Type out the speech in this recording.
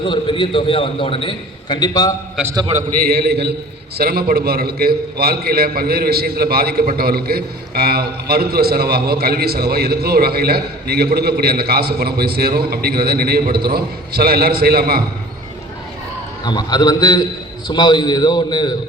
ஒரு பெரிய தொகையாக வந்த உடனே கண்டிப்பாக கஷ்டப்படக்கூடிய ஏழைகள், சிரமப்படுபவர்களுக்கு, வாழ்க்கையில் பல்வேறு விஷயத்தில் பாதிக்கப்பட்டவர்களுக்கு மருத்துவ செலவாகவோ கல்வி செலவோ எதுக்கோ ஒரு வகையில் நீங்கள் கொடுக்கக்கூடிய அந்த காசு பணம் போய் சேரும் அப்படிங்கிறத நினைவுபடுத்துகிறோம். சில எல்லாரும் செய்யலாமா? ஆமாம், அது வந்து சும்மா இது ஏதோ ஒன்று.